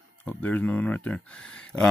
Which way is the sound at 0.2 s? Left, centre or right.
Centre.